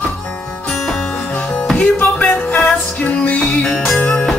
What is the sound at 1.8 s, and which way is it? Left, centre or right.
Music, left.